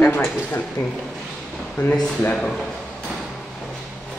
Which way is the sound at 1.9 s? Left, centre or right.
Left.